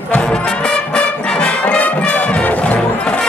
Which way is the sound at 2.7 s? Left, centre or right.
Left.